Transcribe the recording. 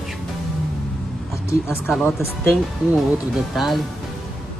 Aqui as calotas tem um ou outro detalhe.